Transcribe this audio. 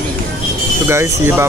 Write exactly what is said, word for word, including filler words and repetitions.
तो गाइस ये बाबा।